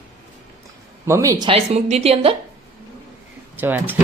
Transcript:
Mummy, છાશ મૂકી દીધી અંદર. જો આ.